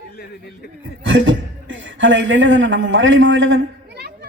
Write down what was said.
ಅಲ್ಲ, ಇಲ್ಲೆಲ್ಲದನ ನಮ್ಮ ಮರಳಿ ಮಾವ ಎಲ್ಲದನ?